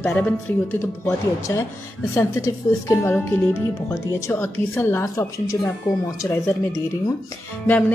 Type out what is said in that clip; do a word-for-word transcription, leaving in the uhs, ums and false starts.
Paraben free होती है तो बहुत ही अच्छा है, सेंसिटिव स्किन वालों के लिए भी बहुत ही अच्छा। और तीसरा लास्ट ऑप्शन जो मैं आपको मॉइस्चराइज़र में दे रही हूँ, मैं अपने।